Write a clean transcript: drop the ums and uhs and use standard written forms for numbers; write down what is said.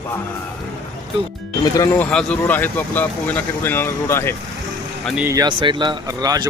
तर मित्रांनो, हा जो रोड आहे तो आपला पोहे नाक्याकडून येणारा रोड आहे आणि या साईडला राज.